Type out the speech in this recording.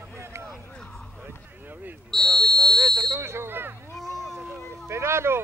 A la derecha tuyo. Penalo.